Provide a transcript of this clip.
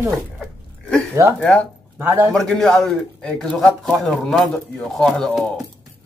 Ya. Ya. Maxaa dhahay? Marka niyo adag kasoo qaad kooxda Ronaldo iyo kooxda oo.